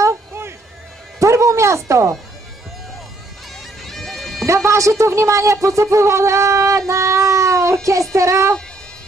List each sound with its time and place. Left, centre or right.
0.0 s a sound: right
3.8 s bagpipes: centre
4.5 s speech: right